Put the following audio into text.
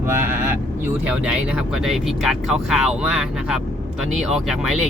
ว่าอยู่แถวไหนนะครับ ก็ได้พิกัดคร่าวๆมานะครับ ตอนนี้ออกจากหมายเลข